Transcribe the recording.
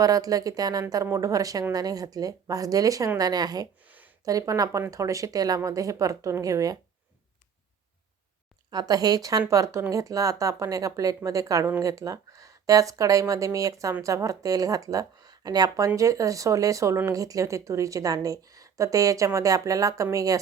परतलं की त्यानंतर मुठभर शेंगदाणे घातले. भाजलेले शेंगदाणे आहे तरी पण आपण थोडेसे तेलामध्ये हे परतून घेऊया. आता हे छान परतून घेतलं. आता आपण एका प्लेटमध्ये काढून घेतलं. त्याच कढाईमध्ये मी एक चमचाभर तेल घातलं आणि आपण जे सोले सोलून घेतले होते तुरीचे दाणे, तर ते याच्यामध्ये आपल्याला कमी गॅस.